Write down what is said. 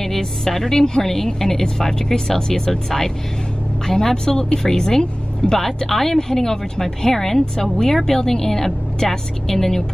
It is Saturday morning and it is 5 degrees Celsius outside. I am absolutely freezing, but I am heading over to my parents. So we are building in a desk in the new